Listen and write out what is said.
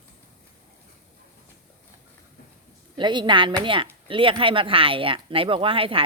แล้วอีกนานไหมเนี่ย เรียกให้มาถ่ายอ่ะ ไหนบอกว่าให้ถ่าย